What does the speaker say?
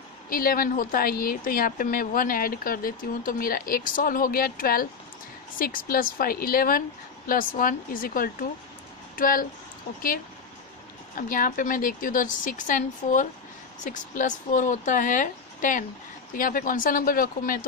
11 होता है ये, तो यहाँ पे मैं 1 ऐड कर देती हूँ, तो मेरा एक सॉल्व हो गया 12। 6 plus 5 11 plus 1 is equal to 12। Okay, अब यहाँ पे मैं देखती हूँ उधर 6 and 4, 6 plus 4 होता है 10, तो यहाँ पे कौन सा नंबर रखूँ मैं, तो।